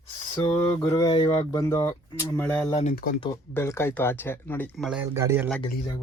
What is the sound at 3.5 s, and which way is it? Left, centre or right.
Speech, centre.